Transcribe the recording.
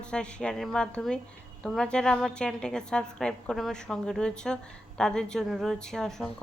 আর শেয়ারের মাধ্যমে। তোমরা যারা আমার চ্যানেলটাকে সাবস্ক্রাইব করে আমার সঙ্গে রয়েছো, তাদের জন্য রয়েছে অসংখ্য।